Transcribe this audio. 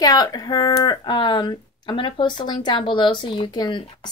Out her, I'm going to post a link down below so you can